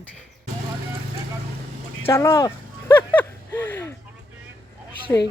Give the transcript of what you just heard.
চলো। সেই।